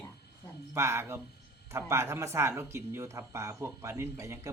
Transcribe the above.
ปลาก็ถ้าปลาธรรมชาติเรากินอยู่ ถ้าปลาพวกปลานิลปลาหยังก็